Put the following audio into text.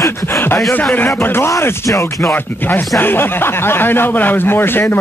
I just did an epiglottis joke, Norton. I sound like, I know, but I was more ashamed of